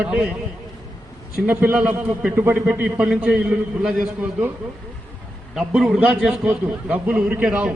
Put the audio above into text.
కాబట్టి చిన్నపిల్లలకు పెట్టుబడి పెట్టి ఇప్పటి నుంచే ఇల్లు గుల్లా చేసుకోవద్దు, డబ్బులు వృధా చేసుకోవద్దు, డబ్బులు ఊరికే రావు.